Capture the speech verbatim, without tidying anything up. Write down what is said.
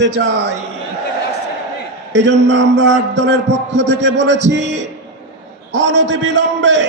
চাই। এজন্য আমরা আট দলের পক্ষ থেকে বলেছি, অনতিবিলম্বে।